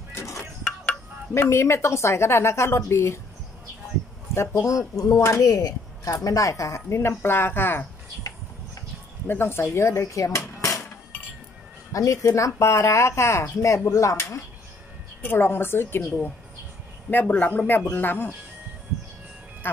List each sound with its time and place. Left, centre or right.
0.1 s music: left
1.3 s a woman's voice: left
4.3 s speech: left
5.2 s speech: left
9.3 s a woman's voice: left
11.9 s speech: left
15.2 s a woman's voice: left
17.1 s a man's voice: left
19.6 s speech: left